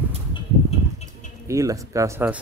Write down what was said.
Y las casas.